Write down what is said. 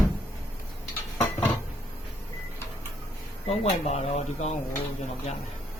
3 coil ပါတော့ဒီကောင်ကိုကျွန်တော်ပြမယ်။